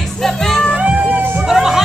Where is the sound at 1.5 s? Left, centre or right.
Centre.